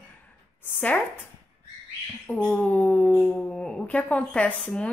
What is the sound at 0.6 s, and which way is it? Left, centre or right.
Speech, left.